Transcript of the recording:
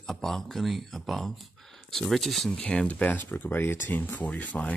A balcony above. So Richardson came to Bessbrook about 1845.